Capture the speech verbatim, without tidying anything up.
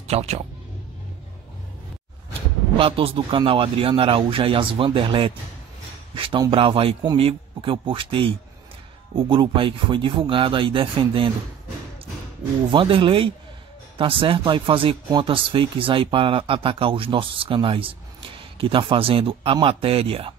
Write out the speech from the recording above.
Tchau, tchau. Olá a todos do canal Adriano Araújo e as Vanderlete estão bravos aí comigo, porque eu postei o grupo aí que foi divulgado aí defendendo o Vanderlei, tá certo? Aí fazer contas fakes aí para atacar os nossos canais, que tá fazendo a matéria.